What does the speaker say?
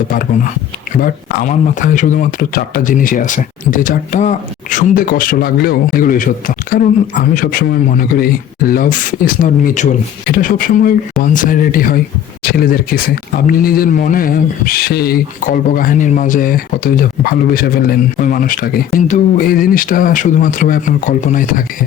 পারবো না। বাট আমার মাথায় শুধুমাত্র চারটা জিনিসই আছে, যে চারটা শুনতে কষ্ট লাগলেও এগুলোই সত্য। কারণ আমি সবসময় মনে করি love is not mutual, এটা সবসময় ওয়ান সাইডেডই হয় ছেলেদের কেসে। আপনি নিজের মনে সেই কল্পকাহিনীর মাঝে কত যে ভালোবেসে ফেললেন ওই মানুষটাকে, কিন্তু এই জিনিসটা শুধুমাত্র ভাই আপনার কল্পনায় থাকে।